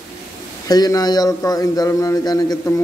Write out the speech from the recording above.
Hina yalqa ing dalem nalikane ketemu.